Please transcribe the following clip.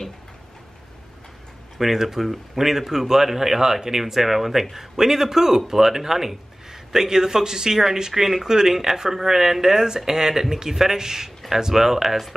Winnie the Pooh, Blood and Honey. Oh, I can't even say my one thing. Winnie the Pooh, Blood and Honey. Thank you to the folks you see here on your screen, including Ephraim Hernandez and Nikki Fetish, as well as the